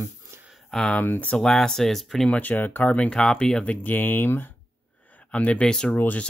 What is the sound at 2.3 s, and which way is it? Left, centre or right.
Speech, left.